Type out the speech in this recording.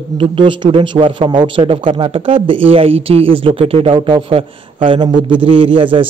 Those students who are from outside of Karnataka, the AIET is located out of Moodbidri area, as I